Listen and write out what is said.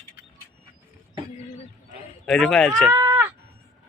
ওই যে পাইছে।